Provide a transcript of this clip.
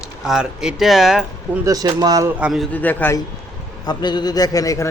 আর এটা কোন দেশের মাল আমি যদি দেখাই, আপনি যদি দেখেন এখানে।